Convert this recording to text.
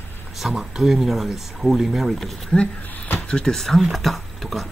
様という意味になるわけです。Holy Mary ということですね。そして Sancta とか。